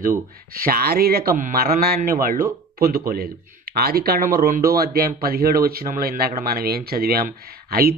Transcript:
శారీరక మరణాన్ని వాళ్ళు పొందుకోలేదు. ఆదికాండము 2వ అధ్యాయం 17వ వచనంలో ఇందాక మనం ఏం చదివాం? అయితే